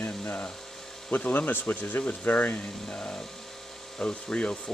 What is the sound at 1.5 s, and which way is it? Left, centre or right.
Speech, left.